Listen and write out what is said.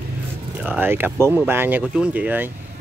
Rồi cặp 43 nha cô chú anh chị ơi.